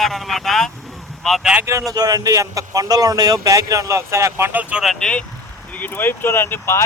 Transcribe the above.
అనమాట. మా బ్యాక్గ్రౌండ్ లో చూడండి ఎంత కొండలు ఉన్నాయో బ్యాక్గ్రౌండ్ లో. ఒకసారి ఆ కొండలు చూడండి. ఇది ఇటువైపు చూడండి.